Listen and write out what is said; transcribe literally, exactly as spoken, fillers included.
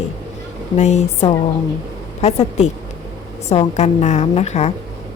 ในซองพลาสติก ซองกันน้ำนะคะ